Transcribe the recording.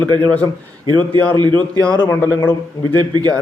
കഴിഞ്ഞ പ്രാവശ്യം 26-ൽ 26 മണ്ഡലങ്ങളും വിജയിപ്പിക്കാൻ.